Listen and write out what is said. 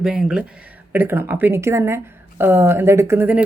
Bangle എടുക്കണം. അപ്പോൾ എനിക്ക് തന്നെ എന്താ എടുക്കുന്നതിന്.